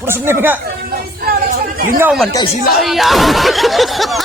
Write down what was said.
Puro nga. Lingaw man kay sila.